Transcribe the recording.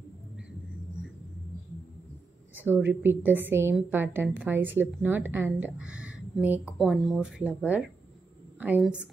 So repeat the same pattern, 5 slip knot and make one more flower. I am